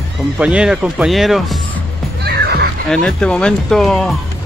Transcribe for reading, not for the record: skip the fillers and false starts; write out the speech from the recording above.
Compañeras, compañeros, en este momento.